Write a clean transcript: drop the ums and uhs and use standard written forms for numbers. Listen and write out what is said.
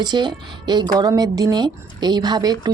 এই গরমের দিনে এইভাবে একটু।